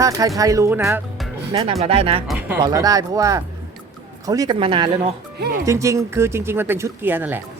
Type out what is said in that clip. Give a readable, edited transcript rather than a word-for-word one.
ถ้าใครๆรู้นะ แนะนำเราได้นะ บอกเราได้เพราะว่า เขาเรียกกันมานานแล้วเนาะจริง ๆ คือจริง ๆ มันเป็นชุดเกียร์นั่นแหละ